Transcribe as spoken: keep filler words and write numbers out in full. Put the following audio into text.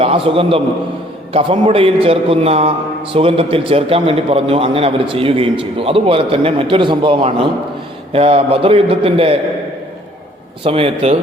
ആ സുഗന്ധം കഫംപുടയിൽ ചേർക്കുന്ന സുഗന്ധത്തിൽ ചേർക്കാൻ വേണ്ടി പറഞ്ഞു. അങ്ങനെ അവർ ചെയ്യുകയും ചെയ്തു. അതുപോലെ തന്നെ മറ്റൊരു സംഭവമാണ്, ബദർ യുദ്ധത്തിന്റെ സമയത്ത്.